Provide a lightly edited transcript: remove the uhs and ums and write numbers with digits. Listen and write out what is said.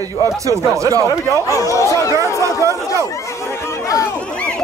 You up two. Let's go. There we go. Oh, so good, so good. Let's go.